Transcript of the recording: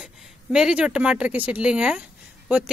मेरी जो टमाटर की सीडलिंग है वो।